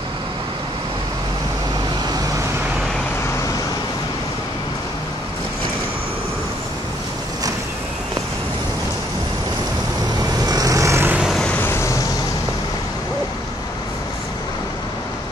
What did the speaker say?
(no speech)